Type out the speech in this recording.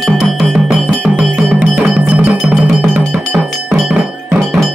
(no speech)